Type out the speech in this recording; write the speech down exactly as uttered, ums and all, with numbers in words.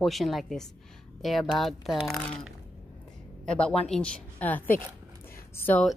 Portion like this. They're about uh, about one inch uh, thick. So.